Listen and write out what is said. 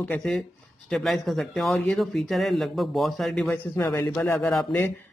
कैसे स्टेबलाइज कर सकते हैं। और ये जो फीचर है लगभग बहुत सारे डिवाइसेस में अवेलेबल है। अगर आपने